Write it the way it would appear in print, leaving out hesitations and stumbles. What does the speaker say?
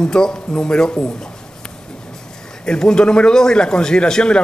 Punto número 1. El punto número 2 es la consideración de la